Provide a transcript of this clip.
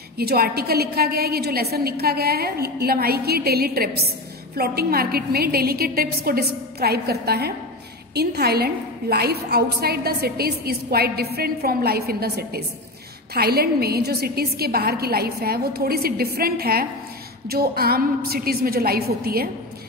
ये जो आर्टिकल लिखा गया है, ये जो लेसन लिखा गया है, लमाई की daily trips, floating market में डेली के ट्रिप्स को डिस्क्राइब करता है। In Thailand life outside the cities is quite different from life in the cities. Thailand में जो सिटीज के बाहर की लाइफ है वो थोड़ी सी डिफरेंट है जो आम सिटीज में जो लाइफ होती है।